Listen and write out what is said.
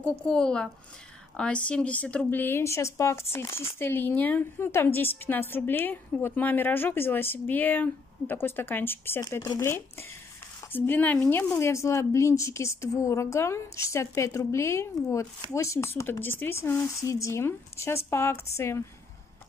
Кока-кола 70 рублей. Сейчас по акции «Чистая линия». Ну, там 10-15 рублей. Вот, маме рожок взяла себе вот такой стаканчик, 55 рублей. С блинами не было. Я взяла блинчики с творогом, 65 рублей. Вот, 8 суток действительно съедим. Сейчас по акции.